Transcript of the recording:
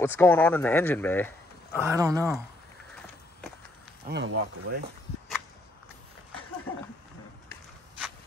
What's going on in the engine bay? I don't know. I'm gonna walk away.